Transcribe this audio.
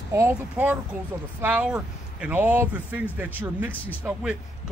All the particles of the flour and all the things that you're mixing stuff with.